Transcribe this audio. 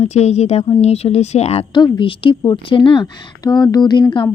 হচ্ছে এই যে দেখো নিয়ে চলে এসে, এত বৃষ্টি পড়ছে না, তো দুদিন।